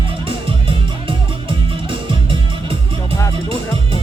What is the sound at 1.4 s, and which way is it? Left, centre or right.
Music, right.